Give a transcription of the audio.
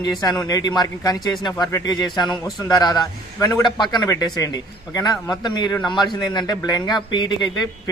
చేశాను, negative marking కానీ చేసిన పర్ఫెక్ట్గా చేశాను, వస్తుందా రాదా, ఇవన్నీ కూడా పక్కన పెట్టేసేయండి. ఓకేనా? మొత్తం మీరు నమ్మాల్సింది ఏంటంటే బ్లైండ్గా పీఈటీకి అయితే.